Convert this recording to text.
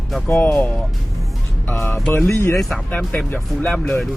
แล้วก็ เบอร์ลี่ได้ 3 แต้มเต็มจากฟูลแลมเลยดู